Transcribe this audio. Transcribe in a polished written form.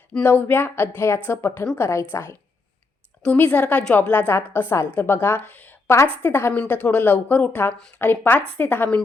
9व्या अध्यायाचं पठण करायचं आहे. तुम्ही जर का जॉबला जात असाल तर बघा, 5 ते 10 मिनटं थोडं लवकर उठा आणि 5 ते 10 मिनटं.